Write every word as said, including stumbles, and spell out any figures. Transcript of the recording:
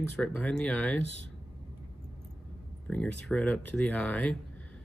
Right behind the eyes. Bring your thread up to the eye.